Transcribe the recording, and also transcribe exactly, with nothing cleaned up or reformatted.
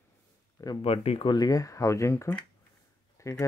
ये बॉडी को लिए, हाउसिंग को, ठीक है।